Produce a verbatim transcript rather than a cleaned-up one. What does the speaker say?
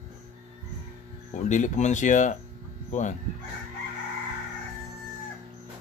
Dili pa man siya kuan.